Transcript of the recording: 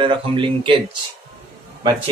এরকম লিঙ্কেজ বা।